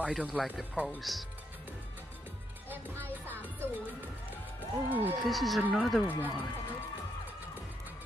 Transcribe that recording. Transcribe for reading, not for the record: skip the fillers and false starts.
I don't like the pose. MI 30 Oh, this is another one.